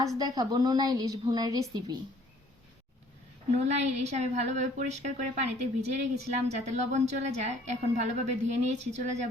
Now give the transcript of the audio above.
আজ দেখাবো নোনা ইলিশ ভুনার রেসিপি। নোনা ইলিশ আমি ভালোভাবে পরিষ্কার করে পানিতে ভিজিয়ে রেখেছিলাম যাতে লবণ চলে যায়। এখন ভালোভাবে ধুয়ে নিয়েছি। চলে যাব।